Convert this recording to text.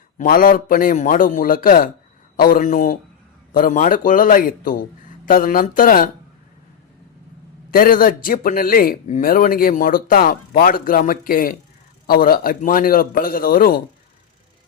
ಮಾಲಾರ್ಪಣೆ ಮಾಡುವ ಮೂಲಕ ಅವರನ್ನು ಬರಮಾಡಿಕೊಳ್ಳಲಾಗಿತ್ತು. ತದನಂತರ ತೆರೆದ ಜೀಪ್ನಲ್ಲಿ ಮೆರವಣಿಗೆ ಮಾಡುತ್ತಾ ಬಾಡ್ ಗ್ರಾಮಕ್ಕೆ ಅವರ ಅಭಿಮಾನಿಗಳ ಬಳಗದವರು.